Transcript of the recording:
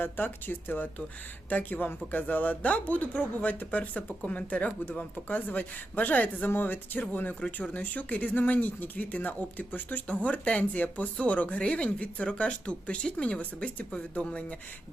Так чистила, то так і вам показала. Да, буду пробувати тепер все по коментарях, буду вам показувати. Бажаєте замовити червону ікру чорної щуки, різноманітні квіти на опті поштучно, гортензія по 40 гривень від 40 штук. Пишіть мені в особисті повідомлення.